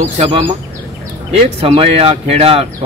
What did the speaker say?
લોકસભામાં એક સમયે આ ખેડા.